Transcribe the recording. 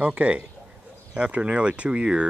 Okay, after nearly 2 years.